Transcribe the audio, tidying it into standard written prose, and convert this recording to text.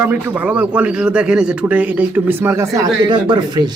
আপনি একটু ভালোভাবে কোয়ালিটিটা দেখেন, এই যে ঠোঁটে এটা একটু মিসমার্ক আছে, আর এটা একবার ফ্রেশ।